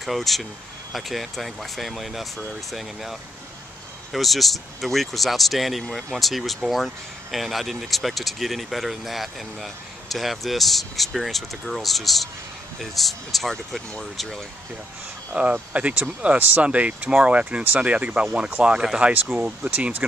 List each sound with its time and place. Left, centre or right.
0.0 s speech: centre
5.9 s speech: centre
6.1 s speech: centre
15.3 s speech: right